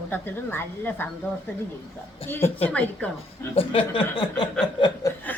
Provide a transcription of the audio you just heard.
കൂട്ടത്തിൽ നല്ല സന്തോഷത്തിൽ ജീവിക്കുക, ചിരിച്ച് മരിക്കണം.